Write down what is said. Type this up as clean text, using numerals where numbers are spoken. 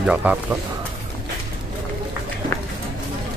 Jakarta.